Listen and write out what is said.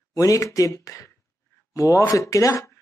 ونكتب موافق كده.